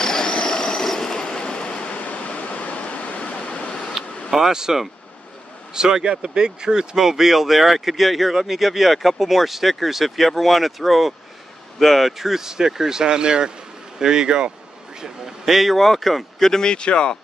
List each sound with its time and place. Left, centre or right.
0.0 s train: centre
1.4 s train: left
2.0 s waterfall: left
3.3 s a sound: left
4.5 s speech: centre
7.0 s speech: centre
15.0 s speech: centre
16.4 s speech: centre